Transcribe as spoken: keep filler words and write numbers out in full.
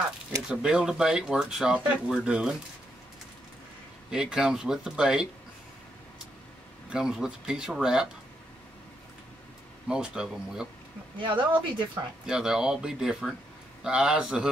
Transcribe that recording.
It's a build-a-bait workshop that we're doing. It comes with the bait. It comes with a piece of wrap. Most of them will. Yeah, they'll all be different. Yeah, they'll all be different. The eyes, the hook.